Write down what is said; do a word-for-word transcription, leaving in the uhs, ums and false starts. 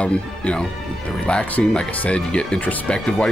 Um, you know, they're relaxing. Like I said, you get introspective while